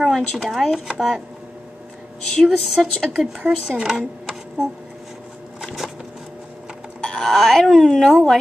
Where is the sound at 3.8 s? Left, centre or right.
Centre.